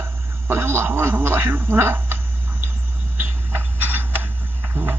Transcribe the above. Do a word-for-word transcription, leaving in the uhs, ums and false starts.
رضي الله عنهم ورحمهم. نعم.